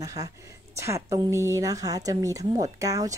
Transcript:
นะคะ ฉัตรตรงนี้นะคะจะมีทั้งหมด 9